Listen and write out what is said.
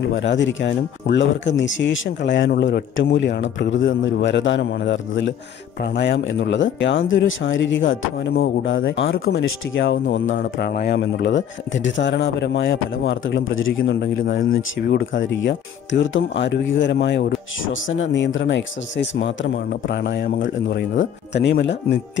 വരാതിരിക്കാനും ഉള്ളവർക്ക് നിശേഷം കളയാനുള്ള ഒരു ഒറ്റമൂലിയാണ് പ്രകൃതി തന്നൊരു വരദാനമാണ് യഥാർത്ഥത്തിൽ പ്രാണായാമം എന്നുള്ളത്. യാതൊരു ശാരീരിക അധ്വാനമോ കൂടാതെ ആർക്കും അനുഷ്ഠിക്കാവുന്ന ഒന്നാണ് പ്രാണായാമം എന്നുള്ളത്. തെറ്റിദ്ധാരണാപരമായ പല വാർത്തകളും പ്രചരിക്കുന്നുണ്ടെങ്കിലും അതിനൊന്നും ചെവി കൊടുക്കാതിരിക്കുക. തീർത്തും ആരോഗ്യകരമായ ഒരു ശ്വസന നിയന്ത്രണ എക്സർസൈസ് മാത്രമാണ് പ്രാണായാമങ്ങൾ എന്ന് പറയുന്നത്. തന്നെയുമല്ല, നിത്യ